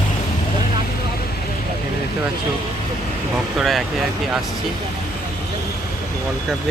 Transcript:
এখানে দেখতে পাচ্ছ ভক্তরা একে একে আসছে। World cup.